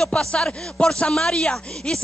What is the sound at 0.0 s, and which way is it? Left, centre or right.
Speech, centre.